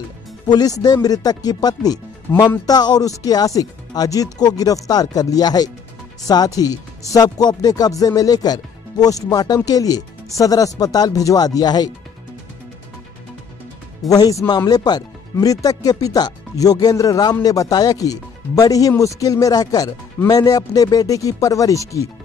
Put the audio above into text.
Police ने मृतक की पत्नी ममता और उसके आशिक अजीत को गिरफ्तार कर लिया है। साथ ही सबको अपने कब्जे में लेकर पोस्टमार्टम के लिए सदर अस्पताल भिजवा दिया है। वहीं इस मामले पर मृतक के पिता योगेंद्र राम ने बताया कि बड़ी ही मुश्किल में रहकर मैंने अपने बेटे की परवरिश की।